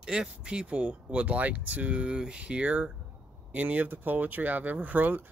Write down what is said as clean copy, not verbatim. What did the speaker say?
If people would like to hear any of the poetry I've ever wrote,